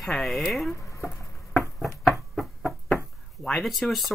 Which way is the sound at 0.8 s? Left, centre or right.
Left.